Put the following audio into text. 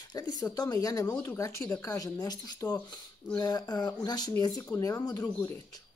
Radi se o tome, ja ne mogu drugačije da kažem nešto što u našem jeziku nemamo drugu reč.